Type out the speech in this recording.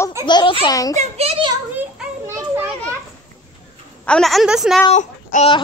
Little thing. The video. Can I try that? I'm gonna end this now.